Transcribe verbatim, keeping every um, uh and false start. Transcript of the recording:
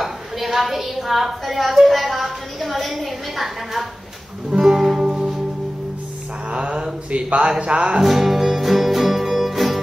สวัสดีครับพี่อิงครับ สวัสดีครับชื่อไอครับวันนี้จะมาเล่นเพลงไม่ต่างกันครับ สามสี่ไปช้าๆ